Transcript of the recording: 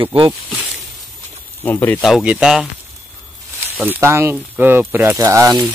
Cukup memberitahu kita tentang keberadaan